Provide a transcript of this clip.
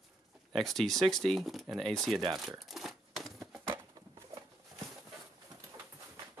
XT60, and the AC adapter.